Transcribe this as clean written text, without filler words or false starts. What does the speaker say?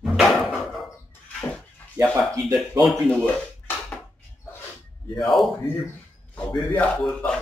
E a partida continua. E é ao vivo. Ao vivo e a cores.